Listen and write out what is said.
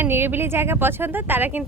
নিরিবিলি জায়গা পছন্দ তারা কিন্তু।